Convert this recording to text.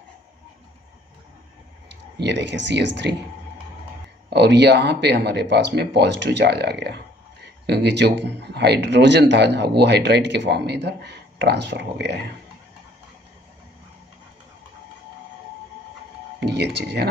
ये देखिए CH3, और यहाँ पे हमारे पास में पॉजिटिव चार्ज आ गया, क्योंकि जो हाइड्रोजन था वो हाइड्राइड के फॉर्म में इधर ट्रांसफ़र हो गया है। ये चीज़ है ना।